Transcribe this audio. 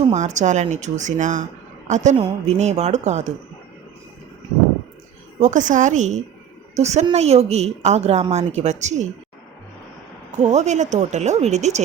మార్చాలని చూసినా అతను వినేవాడు కాదు. ఒకసారి తుసన్నయోగి ఆ గ్రామానికి వచ్చి కోవెల తోటలో విడిది.